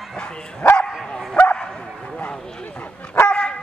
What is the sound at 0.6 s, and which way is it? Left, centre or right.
Dog, left.